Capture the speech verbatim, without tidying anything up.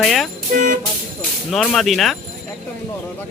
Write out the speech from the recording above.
ভাইয়া? নর্মাদি না?